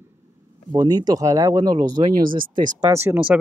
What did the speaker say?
Bonito, ojalá, bueno, los dueños de este espacio no saben.